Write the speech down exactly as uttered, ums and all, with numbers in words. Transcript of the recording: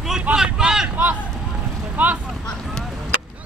Pas, pas, pas. Pas.